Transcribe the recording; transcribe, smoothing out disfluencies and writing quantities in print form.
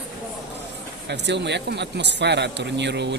А в цілому, як вам атмосфера турніру у